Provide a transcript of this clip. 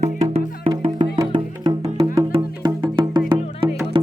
(no speech)